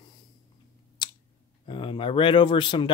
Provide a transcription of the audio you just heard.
I read over some